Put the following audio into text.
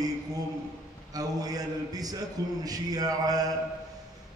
أو يلبسكم شيعا.